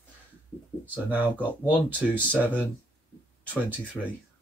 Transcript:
So now I've got 127, 23.